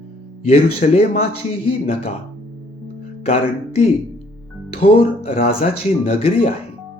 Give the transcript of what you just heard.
येरुशलेमाचीही नका, कारण ती थोर राजाची नगरी आहे.